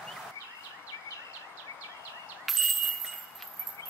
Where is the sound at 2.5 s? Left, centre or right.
Centre.